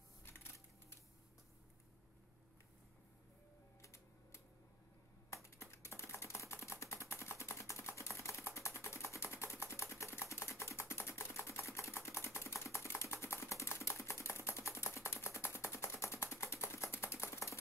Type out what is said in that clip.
(no speech)